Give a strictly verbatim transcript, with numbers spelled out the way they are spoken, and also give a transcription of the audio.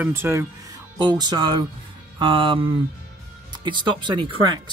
To also, um, it stops any cracks.